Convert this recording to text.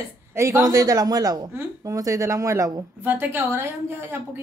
Ey, ¿cómo se dice la muela vos? ¿Mm? ¿Cómo se dice la muela vos? Fíjate que ahora ya poquito.